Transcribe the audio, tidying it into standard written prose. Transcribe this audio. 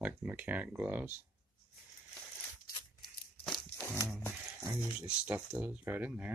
Like the mechanic gloves. I usually stuff those right in there.